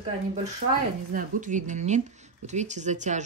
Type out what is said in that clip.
Такая небольшая, не знаю, будет видно или нет. Вот видите, затяжка.